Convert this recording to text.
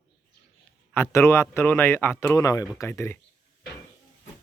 अथर्व, अथर्व नाही, अथर्व नाव आहे बघ काहीतरी.